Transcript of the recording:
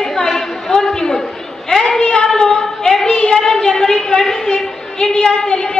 My own views. As we all know, every year on January 26, India celebrates.